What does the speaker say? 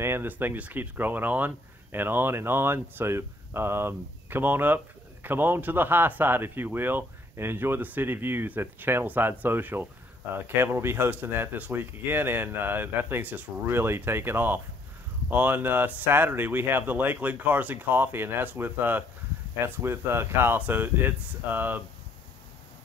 Man, this thing just keeps growing on and on and on. So come on up, come on to the high side, if you will, and enjoy the city views at the Channelside Social. Kevin will be hosting that this week again, and that thing's just really taking off. On Saturday, we have the Lakeland Cars and Coffee, and that's with Kyle. So it's